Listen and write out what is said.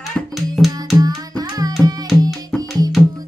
सदा ना रहेगी।